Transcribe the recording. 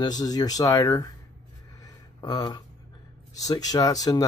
This is your sighter. 6 shots in the